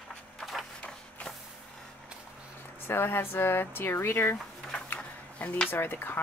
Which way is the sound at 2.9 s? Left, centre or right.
Left.